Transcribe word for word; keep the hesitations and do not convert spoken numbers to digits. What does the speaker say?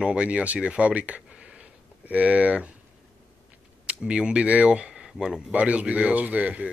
No venía así de fábrica. Eh, vi un video, bueno, varios videos de,